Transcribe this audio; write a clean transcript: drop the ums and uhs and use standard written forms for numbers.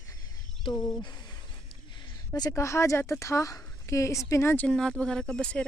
तो वैसे कहा जाता था कि इस पे ना जिन्नात वगैरह का बसेरा।